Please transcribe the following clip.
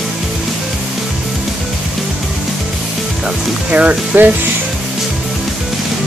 Got some parrotfish.